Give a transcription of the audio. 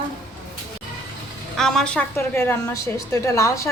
আমার শাক তরকারি রান্না শেষ। তো এটা লাল শাক।